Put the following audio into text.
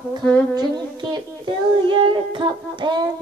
Come drink it, fill your cup and.